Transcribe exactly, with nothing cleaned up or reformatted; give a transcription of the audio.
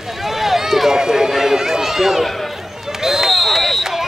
Kickoff taken by number twenty-seven.